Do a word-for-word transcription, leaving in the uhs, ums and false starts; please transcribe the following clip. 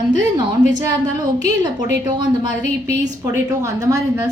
வந்து நான்வெஜ்ஜாக இருந்தாலும் ஓகே, இல்லை பொட்டேட்டோ அந்த மாதிரி பீஸ் பொட்டேட்டோ அந்த மாதிரி இருந்தாலும்.